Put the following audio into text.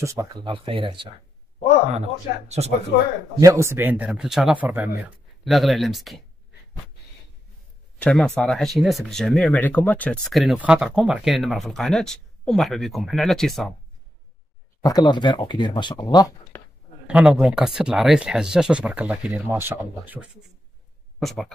شوف تبارك الله الخيرات. أنا شوف تبارك الله 170 درهم، 3400، لا غلا على مسكين. الثمن صراحة يناسب الجميع، ما عليكم ما تسكرينوا في خاطركم، راه كاين النمرة في القناة ومرحبا بكم، حنا على اتصال. تبارك الله ال vert eau كي داير ما شاء الله. أنا ال blanc cassé العريس الحاجة، شوف تبارك الله كي داير ما شاء الله. شوف شوف شوف تبارك.